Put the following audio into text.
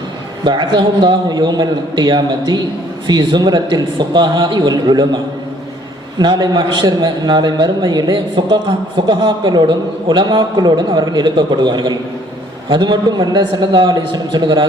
பஅஸஹுல்லாஹு யௌமல் கியாமத்தி ஃபீ ஜும்ரத்தில் ஃபுகஹாஇ வல் உலமா. நாளை மஹ்ஷர், நாளை மறுமையிலே ஃபுகஹாக்களோடும் உலமாக்களோடும் அவர்கள் எழுப்பப்படுவார்கள். அது மட்டுமல்ல, ஸல்லல்லாஹு அலைஹி வஸல்லம் சொல்கிறார்கள்.